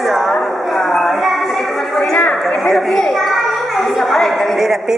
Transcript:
Espera, espera.